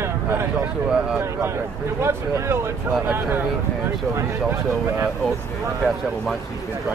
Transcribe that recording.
He's also a copyright infringement attorney, and so he's also, over the past several months, he's been trying.